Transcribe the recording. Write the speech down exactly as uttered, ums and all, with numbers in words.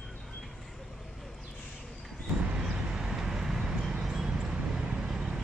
(no speech)